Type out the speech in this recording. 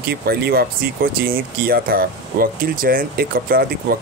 की पहली वापसी को चिह्नित किया था। वकील जयंत एक आपराधिक।